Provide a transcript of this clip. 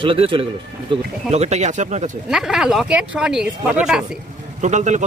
দিকে চলে গেলো জুতো। লকেটটা কি আছে আপনার কাছে? না না, লকেট সহ নিয়ে গেছে, ফটোটা আছে। টোটাল তাহলে?